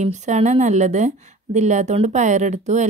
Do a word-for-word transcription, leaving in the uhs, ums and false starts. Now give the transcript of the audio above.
ബീൻസാണ് നല്ലത്, ഇതില്ലാത്തതുകൊണ്ട് പയറെടുത്തു.